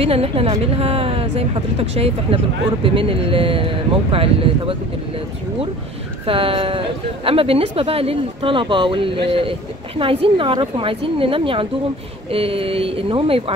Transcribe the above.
ان إحنا نعملها زي ما حضرتك شايف، إحنا بالقرب من موقع تواجد الطيور. اما بالنسبة بقى للطلبة إحنا عايزين نعرفهم، عايزين ننمي عندهم ان هم يبقوا.